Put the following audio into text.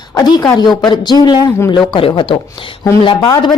અધિકારીઓ પર જીવલેણ હુમલો કર્યો હતો. હુમલા બાદ.